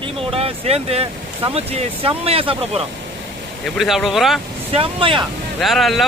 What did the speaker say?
டீமோட சேர்ந்து சமைச்சு செம்மையா சாப்பிட போறோம். எப்படி சாப்பிட போறோம்? செம்மையா, வேற.